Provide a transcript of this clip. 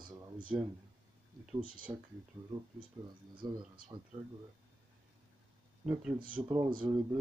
U zemlju i tu se sakrije u toj rupi, uspeva da zavera svoje tragove. Neprijatelji su prolazili.